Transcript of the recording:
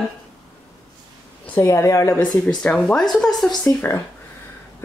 So yeah, they are a little bit see-through still. Why is all that stuff see-through?